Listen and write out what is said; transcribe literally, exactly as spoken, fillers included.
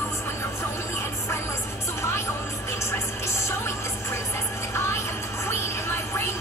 When you're lonely and friendless. So my only interest is showing this princess that I am the queen and my reign.